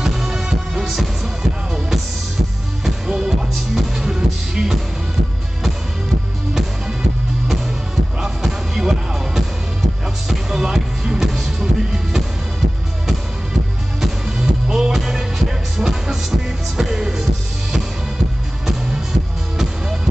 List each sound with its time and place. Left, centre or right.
0.0 s music: centre
3.1 s music: centre
8.2 s music: centre
14.0 s music: centre